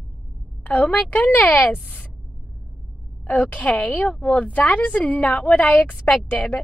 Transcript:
Oh my goodness. Okay, well that is not what I expected.